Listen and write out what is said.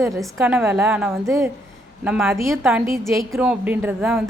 ரிஸ்க்கான வேலை. ஆனால் வந்து நம்ம அதையும் தாண்டி ஜெயிக்கிறோம் அப்படின்றது தான் வந்து.